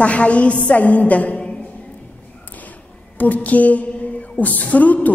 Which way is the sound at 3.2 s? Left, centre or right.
Left.